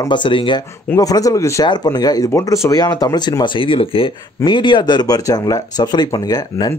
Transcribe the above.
செய்யுங்க, உங்கள் ஃப்ரெண்ட்ஸுகளுக்கு ஷேர் பண்ணுங்கள். இது போன்ற சுவையான தமிழ் சினிமா செய்திகளுக்கு மீடியா தர்பார் சேனலை சப்ஸ்கிரைப் பண்ணுங்கள். நன்றி.